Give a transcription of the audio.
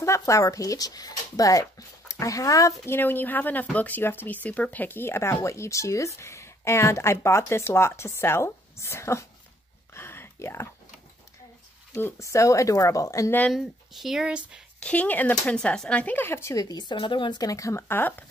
That flower page, but I have, you know, when you have enough books, you have to be super picky about what you choose. And I bought this lot to sell. So yeah, so adorable. And then here's King and the Princess. And I think I have two of these. So another one's going to come up.